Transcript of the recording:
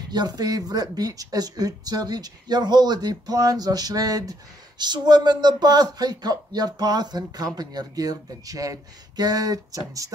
Your favourite beach is oot o reach, your holiday plans are shred. Swim in the bath, hike up your path and camp in your gairden shed. Kitchen